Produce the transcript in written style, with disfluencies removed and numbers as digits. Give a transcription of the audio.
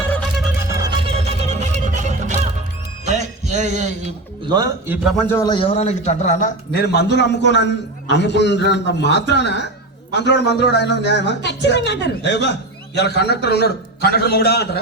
ఏ ఏ ఏ ఇగో ఈ ప్రపంచంలో ఎవరైనా ఇట్లా అంటారా అన్న? నేను మందులు అమ్ముకున్నంత మాత్రాన మందులోడు మందులోడు అయినా న్యాయమా? ఖచ్చితంగా అంటారు. ఏబా ఇలా కండక్టర్ ఉన్నాడు, కండక్టర్ మొగుడా అంటారా?